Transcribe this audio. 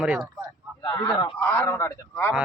ಮರಿ ಇದು?